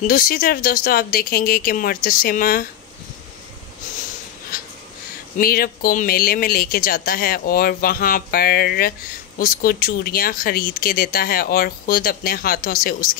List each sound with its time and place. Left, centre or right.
0.0 s speech: left
5.4 s speech: left